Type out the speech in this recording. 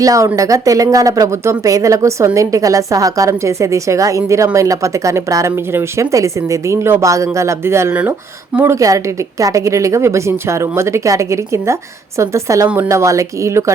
ఇలా ఉండగా తెలంగాణ ప్రభుత్వం పేదలకు సొంతింటి కల సహకారం చేసే దిశగా ఇందిరమ్మ ఇండ్ల పథకాన్ని ప్రారంభించిన విషయం తెలిసిందే. దీనిలో భాగంగా లబ్ధిదారులను మూడు కేటగిరీలుగా విభజించారు. మొదటి కేటగిరీ కింద సొంత స్థలం ఉన్న వాళ్ళకి ఇల్లు.